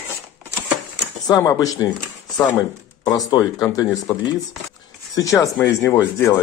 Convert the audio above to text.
Самый обычный, самый простой контейнер из-под яиц. Сейчас мы из него сделаем.